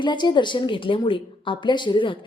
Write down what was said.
बैलाचे दर्शन घेतल्यामुळे आपल्या शरीरात.